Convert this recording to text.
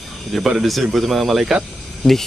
Daripada disimput sama malaikat. Dih.